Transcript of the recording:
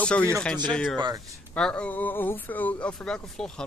Zo hier geen 3 uur. Maar over welke vlog hadden